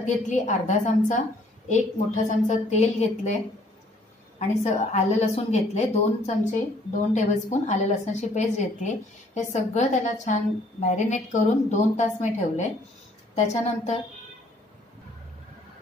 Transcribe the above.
घेतली अर्धा चमचा, एक मोठा चमचा तेल घेतले आणि आलं लसूण घेतले, 2 चमचे, 2 टेबलस्पून आलं लसणाची पेस्ट घेतली. हे सगळं त्याला छान मॅरिनेट करून 2 तास मी ठेवले. त्याच्यानंतर.